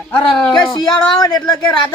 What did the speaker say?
અરે. કે શિયાળો આવે ને એટલે કે રાતે.